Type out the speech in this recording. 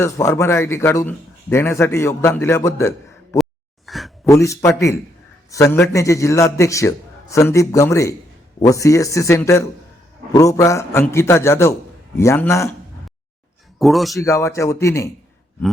Farmer ID काढून देण्यासाठी योगदान दिल्याबद्दल पोलीस पाटील संघटनेचे जिल्हाध्यक्ष संदीप गमरे व CSC centre प्रा. अंकिता जाधव यांना कुडोशी गावाच्या वतीने.